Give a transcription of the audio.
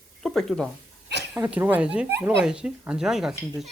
또 백두다. 한 칸 뒤로 가야지. 일로 가야지. 안전하게 갔으면 되지.